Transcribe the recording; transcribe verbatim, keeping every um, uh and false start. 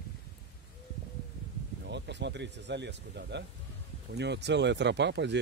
Вот, посмотрите, залез куда, да? У него целая тропа по дереву.